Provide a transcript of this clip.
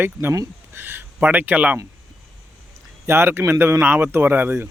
நம் படைக்கலாம். யாருக்கும் எந்த விதமான ஆபத்து வராது.